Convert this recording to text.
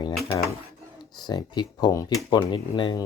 นะครับ ใส่พริกผงพริกป่นนิดนึง